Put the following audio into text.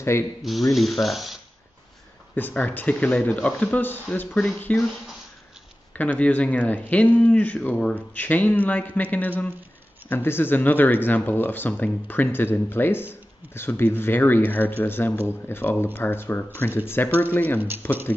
Rotate really fast. This articulated octopus is pretty cute, kind of using a hinge or chain-like mechanism. And this is another example of something printed in place. This would be very hard to assemble if all the parts were printed separately and put together.